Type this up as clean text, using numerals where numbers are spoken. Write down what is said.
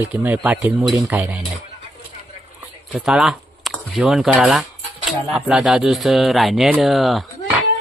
की मग पाठीत मोडीन खाय राहणार. तर चला, जेवण करायला. आपला दादूस राहणेल.